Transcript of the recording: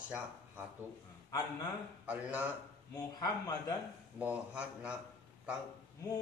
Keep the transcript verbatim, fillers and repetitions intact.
Asyhadu. Anna. Anna. Muhammadan. Muhammadan.